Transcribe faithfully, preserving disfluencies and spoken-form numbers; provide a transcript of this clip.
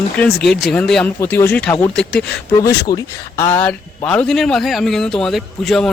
Entrance gate, যেখান থেকে আমরা প্রতি বছরই ঠাকুর দেখতে প্রবেশ করি। আর বারো দিনের মাথায় আমি কিন্তু তোমাদের পূজা।